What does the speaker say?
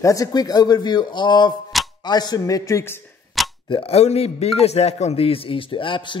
That's a quick overview of Isometricks. The only biggest hack on these is to absolutely